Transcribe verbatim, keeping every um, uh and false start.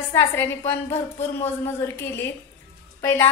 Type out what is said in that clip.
सासऱ्यांनी पण भरपूर मोजमजूर केली. पहिला.